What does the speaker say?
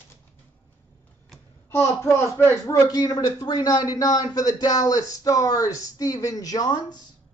Hot Prospects rookie number to 399 for the Dallas Stars, Stephen Johns.